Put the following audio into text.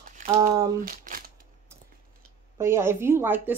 But yeah, if you like this